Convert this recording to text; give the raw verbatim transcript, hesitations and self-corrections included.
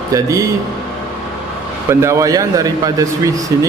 Jadi pendawaian daripada Swiss ini.